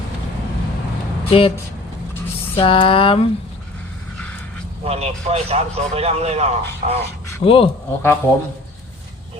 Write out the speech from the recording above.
73 วันนี้ปล่อยสามตัวไปนำเลยเนาะเอา โอ้ เอาครับผม